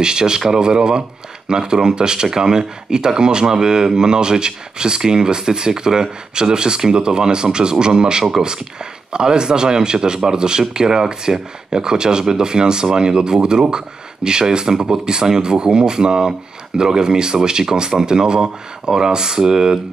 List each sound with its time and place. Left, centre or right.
0.0 s speech: right